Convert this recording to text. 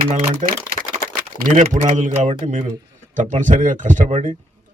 ఉండాలంటే మీరే పునాదులు కాబట్టి మీరు తప్పనిసరిగా కష్టపడి.